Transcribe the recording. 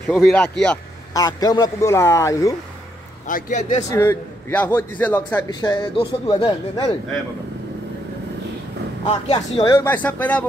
Deixa eu virar aqui, ó, a câmera pro meu lado, viu? Aqui é desse jeito. Já vou dizer logo que essa bicha é doce ou doente, né? É, mamãe. Aqui assim, ó, eu e mais Santa.